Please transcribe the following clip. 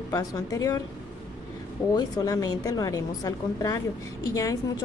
Paso anterior. Hoy solamente lo haremos al contrario y ya es mucho.